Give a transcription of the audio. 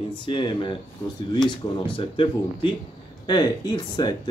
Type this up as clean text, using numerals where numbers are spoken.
Insieme costituiscono 7 punti e il 7.